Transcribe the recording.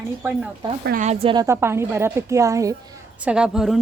पाणी पण नव्हता, पण आज जरा आता पाणी बऱ्यापैकी आहे, सगळा भरून.